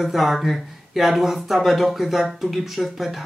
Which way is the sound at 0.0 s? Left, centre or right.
Centre.